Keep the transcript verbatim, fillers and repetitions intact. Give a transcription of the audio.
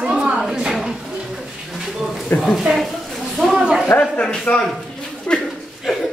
Ester, mi.